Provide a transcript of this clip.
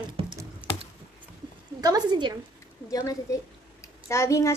¿Cómo se sintieron? Yo me sentí. Estaba bien.